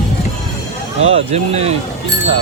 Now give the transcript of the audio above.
হ্যাঁ, যেমনি কিনলা।